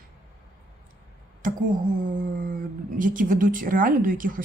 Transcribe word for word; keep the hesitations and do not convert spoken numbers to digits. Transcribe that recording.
Такого, які ведуть реально до якихось.